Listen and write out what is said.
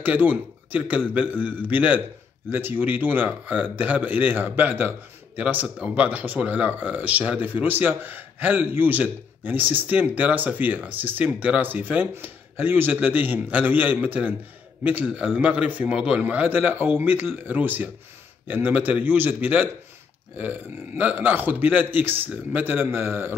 يتأكدون تلك البلاد التي يريدون الذهاب إليها بعد دراسة أو بعد حصول على الشهادة في روسيا، هل يوجد يعني système الدراسة فيها، ال système الدراسي، فاهم؟ هل يوجد لديهم، هل هي مثلا مثل المغرب في موضوع المعادلة أو مثل روسيا؟ لأن مثلا يوجد بلاد، نأخذ بلاد X مثلا.